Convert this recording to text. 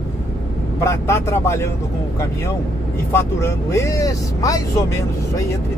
Para estar trabalhando com o caminhão e faturando mais ou menos isso aí entre